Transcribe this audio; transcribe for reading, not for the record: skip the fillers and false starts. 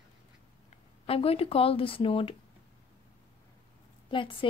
I'm going to call this node, let's say,